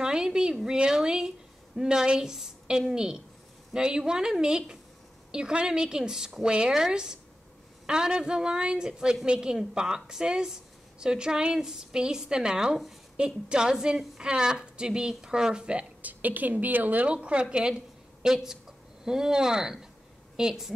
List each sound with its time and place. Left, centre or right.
0.0 s a woman's voice: centre
16.0 s a woman's voice: right; by 20.7 s centre